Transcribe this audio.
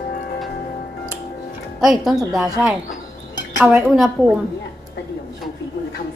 เอ้ย ต้นสัปดาห์ใช่ เอาไว้อุณหภูมิ ตะเดี่ยวโชว์ฝีมือทำ